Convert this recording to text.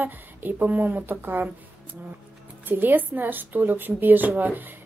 и, по-моему, такая телесная, что ли, в общем, бежевая.